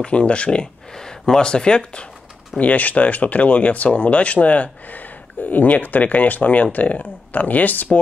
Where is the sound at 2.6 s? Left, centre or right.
Left.